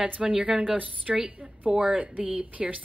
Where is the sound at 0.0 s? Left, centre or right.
Right.